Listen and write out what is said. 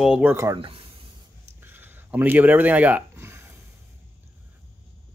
Work hard. I'm going to give it everything I got.